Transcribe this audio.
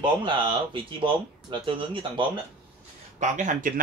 4 là ở vị trí 4 là tương ứng với tầng 4 đó. Còn cái hành trình.